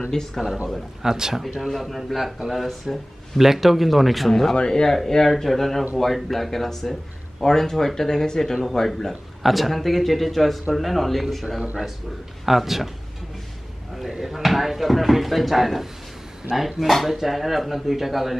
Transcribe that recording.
Discolour হবে না। আচ্ছা। এটা হলো আপনার ব্ল্যাক কালার আছে। ব্ল্যাকটাও কিন্তু অনেক সুন্দর। আবার এয়ার জর্ডানের হোয়াইট ব্ল্যাকের আছে, অরেঞ্জ হোয়াইটটা দেখাইছে, এটা হলো হোয়াইট ব্ল্যাক। আচ্ছা। এখান থেকে যেটা চয়েস করে নেন অনলি 2100 টাকা প্রাইস পড়বে। আচ্ছা। মানে এখানে নাইক আপনার made by China, Nike made by চায়নার আপনার দুইটা কালার।